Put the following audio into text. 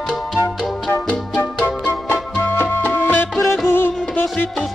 Me pregunto si tus